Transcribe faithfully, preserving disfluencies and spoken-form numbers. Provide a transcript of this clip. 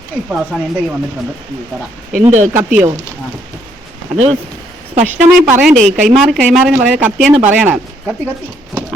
ഇപ്പൊ അവസാനം എന്റെ കയ്യിൽ വന്നിട്ടുണ്ട് ഈ കട. എന്ത് കത്തിയോ? ആ. അത് സ്പഷ്ടമായി പറയണ്ടേ? കൈമാറി കൈമാറി എന്ന് പറയാ, കത്തിയെന്ന് പറയണം. കത്തി കത്തി.